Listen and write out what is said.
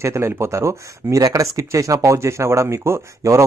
చేతిలో వెళ్ళిపోతారు. మీరు ఎక్కడ స్కిప్ చేసినా పౌజ్ చేసినా కూడా మీకు ఎవరో.